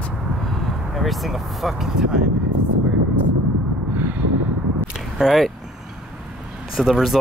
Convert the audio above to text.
Every single fucking time, I swear. Alright. So the result.